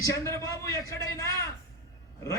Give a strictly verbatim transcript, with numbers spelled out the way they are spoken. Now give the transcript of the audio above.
చంద్రబాబు ఎక్కడైనా.